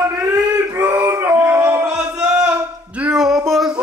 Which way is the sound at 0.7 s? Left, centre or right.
Right.